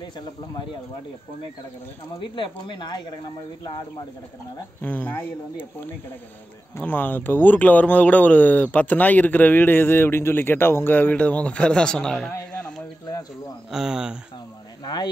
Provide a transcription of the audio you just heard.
செல்ல பிள்ளை மாதிரி அது பாட்டு எப்போவுமே கிடக்கிறது. நம்ம வீட்டில் எப்போவுமே நாய் கிடக்கு. நம்ம வீட்டில் ஆடு மாடு கிடக்கிறதுனால நாய்கள் வந்து எப்போவுமே கிடக்கிறது. ஆமாம், இப்போ ஊருக்குள்ளே வரும்போது கூட ஒரு 10 நாய் இருக்கிற வீடு எது அப்படின்னு சொல்லி கேட்டால் உங்கள் வீடு, உங்கள் பேர் தான் சொன்னாங்க. நாய் தான் நம்ம வீட்டில் தான் சொல்லுவாங்க. ஆமாண்ணே, நாய்.